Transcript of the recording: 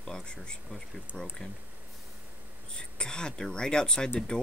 Blocks are supposed to be broken. God, they're right outside the door.